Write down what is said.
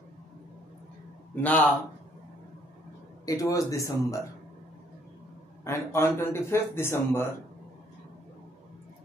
Now it was December, and on 25th December,